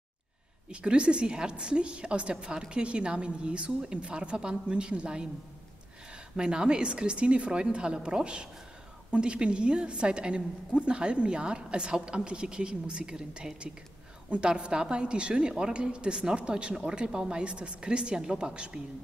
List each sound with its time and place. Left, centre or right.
0.7 s a woman's voice: right
6.3 s a woman's voice: right